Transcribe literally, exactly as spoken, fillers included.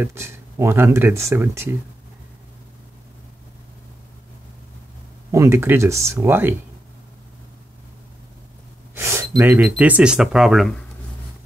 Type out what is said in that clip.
one hundred seventy. Ohm decreases. Why? Maybe this is the problem.